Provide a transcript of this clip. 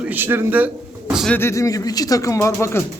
İçlerinde size dediğim gibi iki takım var bakın.